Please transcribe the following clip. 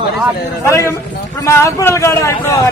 సరే, ఇప్పుడు మా హాస్పిటల్ కాడ ఇప్పుడు.